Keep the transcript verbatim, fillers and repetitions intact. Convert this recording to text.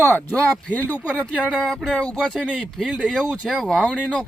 જો આ ફિલ્ડ ઉપર અત્યારે આપણે ઊભા છે ને, એ ફિલ્ડ એવું છે, વાવણીનો.